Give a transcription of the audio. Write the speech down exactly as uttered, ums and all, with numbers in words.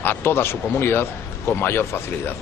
A toda su comunidad con mayor facilidad.